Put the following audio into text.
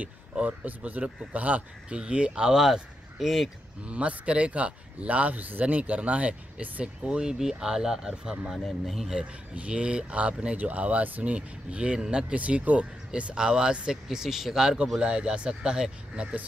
और उस बुज़ुर्ग को कहा कि ये आवाज़ एक मस्करे का लाफ ज़नी करना है, इससे कोई भी आला अरफा माने नहीं है। ये आपने जो आवाज़ सुनी, ये न किसी को इस आवाज़ से किसी शिकार को बुलाया जा सकता है, न किसी।